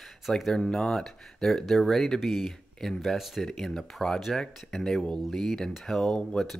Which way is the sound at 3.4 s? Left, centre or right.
Centre.